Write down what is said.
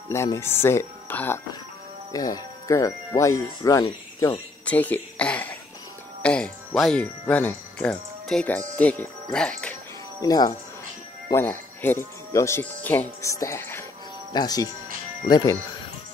Let me sit, pop. Yeah, girl, why you running? Yo, take it, ah. Hey, why you running, girl? Take that dick and rack. You know, when I hit it, yo, she can't stop. Now she limping.